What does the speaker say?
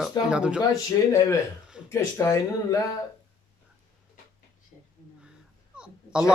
İstanbul'da şeyin evi. Ökkeş dayınınla Allah.